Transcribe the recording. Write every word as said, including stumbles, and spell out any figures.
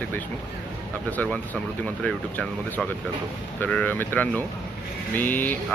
देशमुख आपल्या सर्वांचं समृद्धी मंत्र यूट्यूब चॅनलमध्ये स्वागत करतो. तर मित्रांनो, मी.